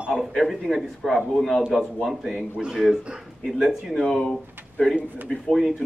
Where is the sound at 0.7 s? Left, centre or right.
Centre.